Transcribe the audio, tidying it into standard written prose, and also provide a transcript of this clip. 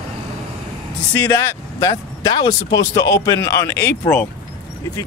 You see that? That was supposed to open on April. If you